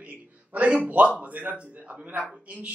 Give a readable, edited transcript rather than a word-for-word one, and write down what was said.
मतलब ये बहुत मजेदार चीज है। अभी मैंने आपको इन